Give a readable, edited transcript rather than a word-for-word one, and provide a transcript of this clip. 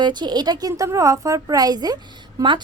রয়েছে। এটা কিন্তু আমরা অফার প্রাইসে মাত্র।